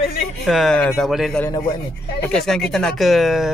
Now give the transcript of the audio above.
Tak boleh nak buat ni. Okey, sekarang kita nak ke